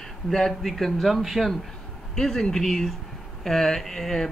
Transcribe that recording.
That the consumption is increased.